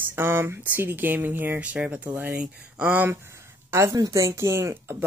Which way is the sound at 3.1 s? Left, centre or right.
Right.